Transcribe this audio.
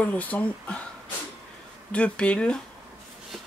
Elle ressemble deux piles.